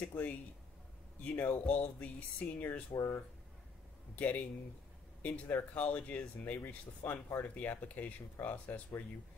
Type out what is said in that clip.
Basically, you know, all of the seniors were getting into their colleges and they reached the fun part of the application process where you